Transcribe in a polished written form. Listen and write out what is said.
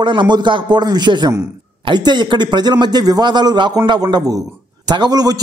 కూడా నమోదు కాకపోవడం విశేషం. అయితే ఇక్కడి ప్రజల మధ్య వివాదాలు రాకుండా ఉండవు. తగవులు వచ్చి.